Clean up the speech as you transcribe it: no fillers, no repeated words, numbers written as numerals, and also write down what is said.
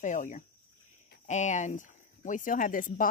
Failure. And we still have this